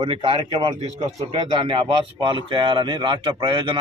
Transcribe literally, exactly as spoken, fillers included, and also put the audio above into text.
కొన్ని కార్యక్రమాలు తీసుకొస్తుంటే దాన్ని అబాస్ పాలు చేయాలని రాష్ట్ర ప్రయోజన.